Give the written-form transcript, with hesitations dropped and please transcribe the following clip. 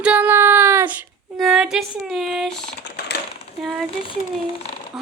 Buradalar. Neredesiniz? Neredesiniz?